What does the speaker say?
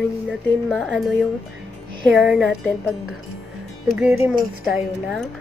Hindi natin maano yung hair natin pag nagre-remove tayo ng